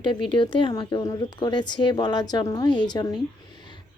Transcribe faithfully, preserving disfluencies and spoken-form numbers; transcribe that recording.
ভিডিওতে আমাকে অনুরোধ করেছে বলার জন্য, এই জন্যেই।